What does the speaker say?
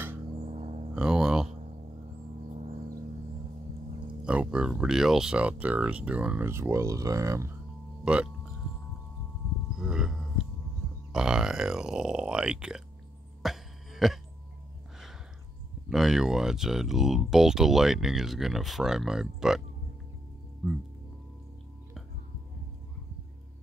Oh well. I hope everybody else out there is doing as well as I am. But I like it. Now you watch, a bolt of lightning is going to fry my butt.